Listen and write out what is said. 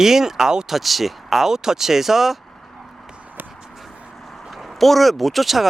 인, 아웃 터치, 아웃 터치에서 볼을 못 쫓아가.